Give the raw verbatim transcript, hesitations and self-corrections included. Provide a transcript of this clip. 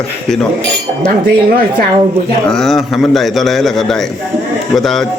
พี่น้อง บางทีร้อยเศร้าบุญ อ่าให้มันได้ตัวใดแล้วก็ได้ว่าแต่